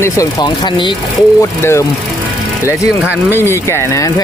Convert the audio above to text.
ในส่วนของคันนี้โคตรเดิม และที่สำคัญไม่มีแกะนะ